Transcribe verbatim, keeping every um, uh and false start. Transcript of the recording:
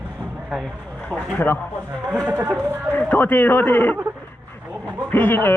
ใคร เรา โทษทีโทษที พี่ยิงเอง